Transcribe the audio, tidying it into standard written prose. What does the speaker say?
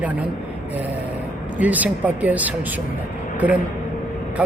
일생밖에 살 수 없는 그런.